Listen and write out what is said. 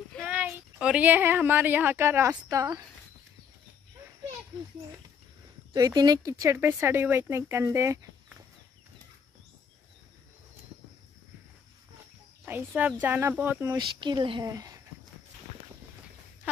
और ये है हमारे यहाँ का रास्ता। तो इतने कीचड़ पे सड़े हुए, इतने गंदे, भाई साहब जाना बहुत मुश्किल है।